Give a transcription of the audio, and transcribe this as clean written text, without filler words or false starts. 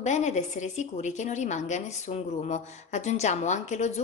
Bene ed essere sicuri che non rimanga nessun grumo. Aggiungiamo anche lo zucchero.